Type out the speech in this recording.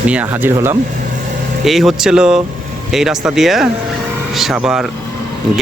নিয়ে হাজির হলাম। এই হচ্ছিল এই রাস্তা দিয়ে সাভার।